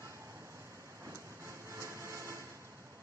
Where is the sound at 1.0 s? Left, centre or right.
Right.